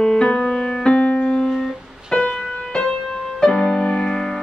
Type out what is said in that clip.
(no speech)